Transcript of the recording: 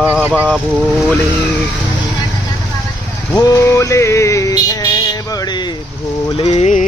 बाबा भोले भोले हैं बड़े भोले।